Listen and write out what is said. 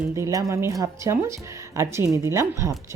দিলাম আমি হাফ চামচ, আর চিনি দিলাম হাফ চামচ।